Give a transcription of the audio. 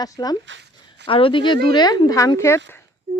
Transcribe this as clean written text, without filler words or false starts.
আসলাম। আর ওদিকে দূরে ধান ক্ষেত।